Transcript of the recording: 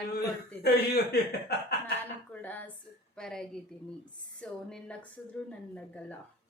ಅನ್ಕೊಳ್ತೀನಿ. ನಾನು ಕೂಡ ಸೂಪರ್ ಆಗಿದ್ದೀನಿ. ಸೊ ನಿನ್ನ ನಗ್ಸಿದ್ರು ನನ್ನ ನಗಲ್ಲ.